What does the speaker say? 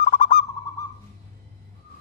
(no speech)